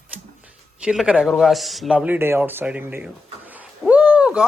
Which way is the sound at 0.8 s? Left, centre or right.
Centre.